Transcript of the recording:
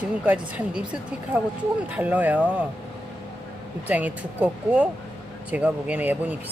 지금까지 산 립스틱하고 조금 달라요. 입장이 두껍고 제가 보기에는 에보니.